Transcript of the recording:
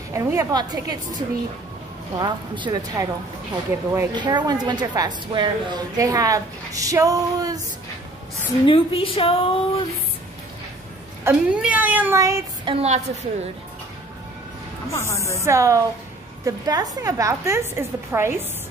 And we have bought tickets to the, well, I'm sure the title will give away, Carowinds Winterfest, where they have shows, Snoopy shows, a million lights, and lots of food. I'm not hungry. So the best thing about this is the price.